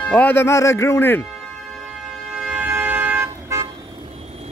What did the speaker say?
Hajde merre grunin.